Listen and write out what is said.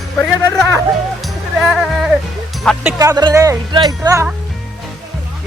పరిగెట్టండ్రా. అట్టు కాదురే, ఇట్రా ఇట్రా.